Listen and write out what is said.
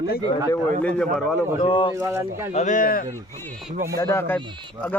લેવો હોય લઈ લો મારો વાલો. તો હવે દાદા કઈ.